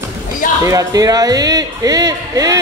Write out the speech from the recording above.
Tira, tira ahí, y.